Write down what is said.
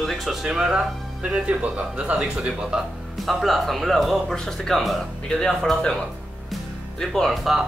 Δείξω σήμερα δεν είναι τίποτα, δεν θα δείξω τίποτα. Απλά θα μιλάω εγώ μπροστά στην κάμερα για διάφορα θέματα. Λοιπόν, θα